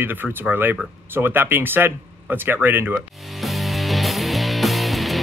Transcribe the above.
The fruits of our labor. So with that being said, let's get right into it.